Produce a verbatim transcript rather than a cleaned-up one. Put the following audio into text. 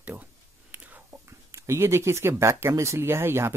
हो। ये देखिए इसके बैक कैमरे से लिया है, यहाँ पे।